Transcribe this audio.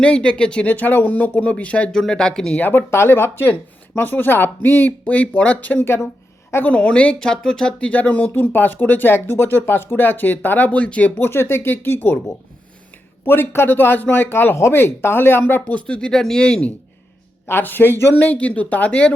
ডেকেছেন, এছাড়া অন্য কোনো বিষয়ের জন্য ডাকেনি। আবার তাহলে ভাবছেন মাস্টারমশাই আপনি এই পড়াচ্ছেন কেন? এখন অনেক ছাত্রছাত্রী যারা নতুন পাশ করেছে, 1-2 বছর পাশ করে আছে, তারা বলছে বসে থেকে কি করব। পরীক্ষাটা তো আজ নয় কাল হবেই, তাহলে আমরা প্রস্তুতিটা নিয়েই নিই। আর সেই জন্যেই কিন্তু তাদের।